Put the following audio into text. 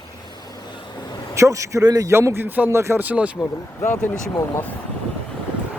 Çok şükür öyle yamuk insanla karşılaşmadım. Zaten işim olmaz.